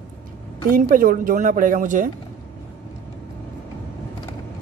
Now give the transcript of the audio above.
3 पे जोड़ना पड़ेगा मुझे।